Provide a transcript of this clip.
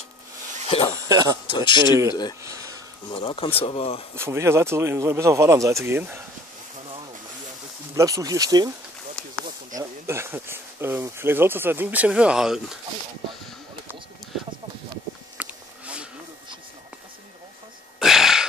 Ja, das stimmt, ey. Aber da kannst du aber... Von welcher Seite soll ich besser auf der anderen Seite gehen? Keine Ahnung. Bleibst du hier stehen? Ich bleib hier sowas von stehen. Ja. Vielleicht solltest du das Ding ein bisschen höher halten. Mach ich auch gleich. Wenn du alles ausgewichtet hast, mach ich das. Meine blöde, beschissene Hackfresse, die drauf hast.